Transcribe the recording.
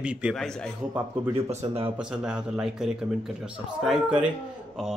Paper. Guys I hope आपको video पसंद आया तो लाइक करें, कमेंट करें और सब्सक्राइब करें। और।